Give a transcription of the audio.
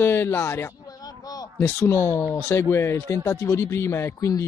Dell'area. Nessuno segue il tentativo di prima e quindi